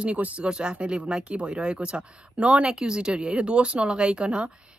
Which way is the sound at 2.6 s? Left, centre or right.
Centre.